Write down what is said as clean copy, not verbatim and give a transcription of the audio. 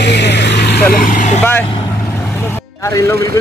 चलो तो बाय। यार इन लोग बिल्कुल।